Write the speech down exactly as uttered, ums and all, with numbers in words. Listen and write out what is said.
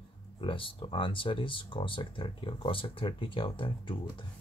Plus, तो answer is cosec thirty, और cosec thirty क्या होता है, टू होता है।